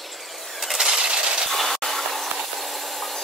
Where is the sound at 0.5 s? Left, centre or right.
Centre.